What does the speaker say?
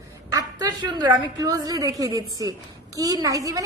এত সুন্দর, আমি ক্লোজলি দেখিয়ে দিচ্ছি, কি নাইস। ইভেন।